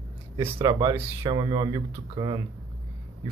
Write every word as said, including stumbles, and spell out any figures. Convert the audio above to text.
Esse trabalho se chama Meu Amigo Tucano. E